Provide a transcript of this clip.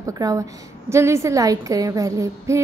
पकड़ा हुआ है। जल्दी से लाइक करें पहले, फिर।